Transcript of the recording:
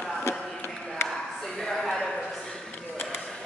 Not letting you hang back. So you're ahead of her, so you can do it.